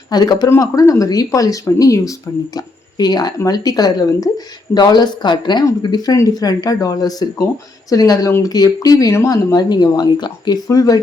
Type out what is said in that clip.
அதுக்கப்புறமா கூட நம்ம ரீபாலிஷ் பண்ணி யூஸ் பண்ணிக்கலாம். மல்டி கலரில் வந்து டாலர்ஸ் காட்டுறேன். உங்களுக்கு டிஃப்ரெண்ட் டிஃப்ரெண்ட்டாக டாலர்ஸ் இருக்கும். ஸோ நீங்கள் அதில் உங்களுக்கு எப்படி வேணுமோ அந்த மாதிரி நீங்கள் வாங்கிக்கலாம். Okay, full white.